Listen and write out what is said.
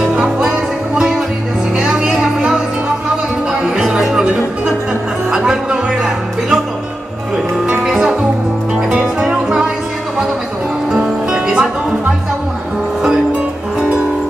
Ah, puede ser como dije ahorita, si queda bien, aplaude, si no aplaude, igual. Eso no hay problema. Alberto Vera, piloto. Empieza tú. Empiezo yo. Tú me vas diciendo cuándo me toca. Empieza tú. Falta una. A ver.